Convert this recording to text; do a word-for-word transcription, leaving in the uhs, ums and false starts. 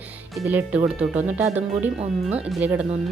ഇതിലിട്ട് കൊടുത്തു കേട്ടോ. എന്നിട്ട് അതും കൂടി ഒന്ന് ഇതിൽ കിടന്നൊന്ന്.